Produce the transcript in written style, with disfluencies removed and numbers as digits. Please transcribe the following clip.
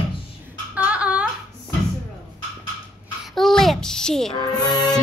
Uh-uh. Cicero. Lipschitz.